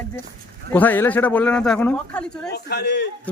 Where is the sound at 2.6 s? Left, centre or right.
Left.